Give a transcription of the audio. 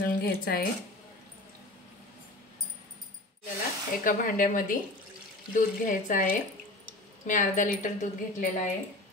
घ्यायचं आहे. आपल्याला एका भांड्यामध्ये दूध घ्यायचं आहे. मी अर्धा लिटर दूध घेतलेलं आहे.